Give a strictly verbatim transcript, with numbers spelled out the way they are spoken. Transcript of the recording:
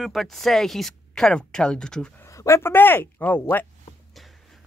But say he's kind of telling the truth. Wait for me! Oh, what?